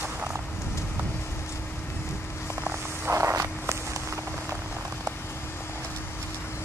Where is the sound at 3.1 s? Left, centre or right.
Right.